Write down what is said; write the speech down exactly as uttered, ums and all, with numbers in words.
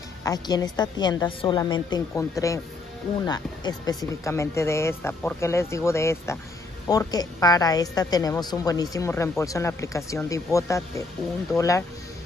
Aquí en esta tienda solamente encontré una específicamente de esta. ¿Por qué les digo de esta? Porque para esta tenemos un buenísimo reembolso en la aplicación de Ibotta de un dólar.